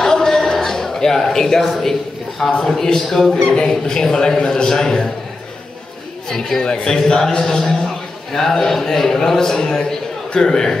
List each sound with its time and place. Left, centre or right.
0.0 s a sound: centre
2.6 s a man's voice: centre
6.2 s speech: centre
6.6 s a man's voice: left